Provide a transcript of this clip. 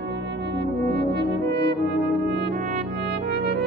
(no speech)